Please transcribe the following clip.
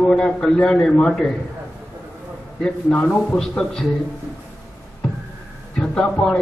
કલ્યાણ માટે એક નાનું પુસ્તક છે, છતાં પણ.